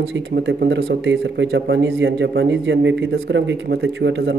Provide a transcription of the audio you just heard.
की कीमत है 1523 रुपये। जापानीज़ येन में फ़ी 10 ग्राम की कीमत है 64,000।